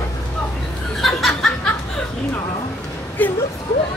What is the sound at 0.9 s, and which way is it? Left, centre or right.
Chuckle, centre.